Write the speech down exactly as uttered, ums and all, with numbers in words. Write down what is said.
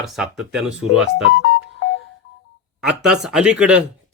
सातत्यानं सुरू असतात. आत्ताच अलीकडं.